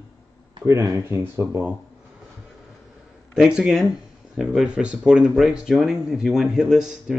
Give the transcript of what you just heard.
Gridiron Kings football. Thanks again, everybody, for supporting the breaks, joining. If you went hitless during